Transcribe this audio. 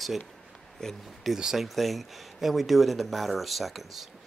It and do the same thing, and we do it in a matter of seconds.